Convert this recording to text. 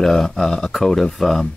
a coat of